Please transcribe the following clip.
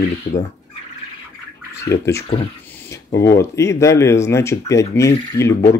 Туда, в сеточку. Вот. И далее, значит, 5 дней пили бор.